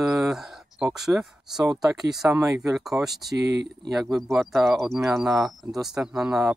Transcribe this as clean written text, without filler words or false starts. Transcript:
pokrzyw są takiej samej wielkości, jakby była ta odmiana dostępna na